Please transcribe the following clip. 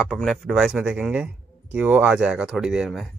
आप अपने डिवाइस में देखेंगे कि वो आ जाएगा थोड़ी देर में।